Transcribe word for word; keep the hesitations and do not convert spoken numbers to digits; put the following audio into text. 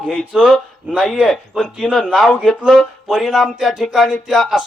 घ्यायचं नाहीये. पण तिनं नाव घेतलं, परिणाम त्या ठिकाणी त्या.